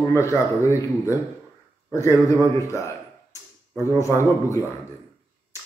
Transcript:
Supermercato deve chiudere perché lo devono aggiustare, lo devono fare ancora più grande.